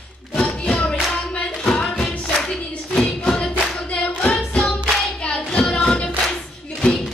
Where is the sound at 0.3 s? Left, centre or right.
Left.